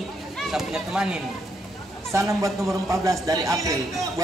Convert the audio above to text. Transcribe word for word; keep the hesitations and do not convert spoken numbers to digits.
Saya punya teman ini. Salam buat nomor empat belas dari April.